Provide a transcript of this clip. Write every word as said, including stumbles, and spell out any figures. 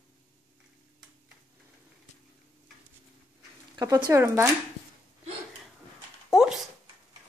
Kapatıyorum ben. Ups.